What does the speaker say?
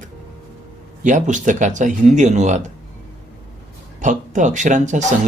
या पुस्तकाचा हिंदी अनुवाद फक्त अक्षरांचा संग्रह.